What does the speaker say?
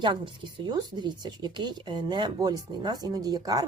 Янгольський союз, дивіться, який не болісний. У нас іноді є карма.